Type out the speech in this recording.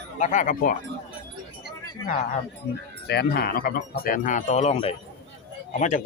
ราคาครับพ่อ 15ครับ 150,000เนาะครับเนาะ150,000ต่อรองได้เอามาจาก